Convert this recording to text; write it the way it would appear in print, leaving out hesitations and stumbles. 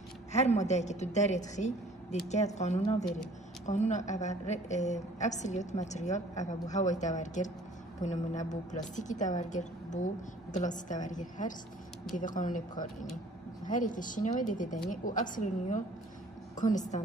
هر ماده که تو درت خی دید قانونا ویره. قانون اوه absolute material اوه بو هوای تورگرد، بو نمونه بو پلاستیکی تورگرد، بو گلاسی تورگرد، هر دیوه قانون بکار اینی. هر یکی شینوه دیوه دنی و epsilon constant.